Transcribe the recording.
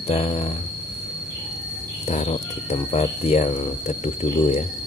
Kita taruh di tempat yang teduh dulu ya.